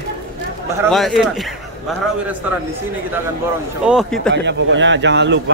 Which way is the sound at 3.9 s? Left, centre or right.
Centre.